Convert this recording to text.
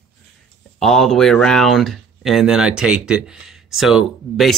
All the way around, and then I taped it. So basically,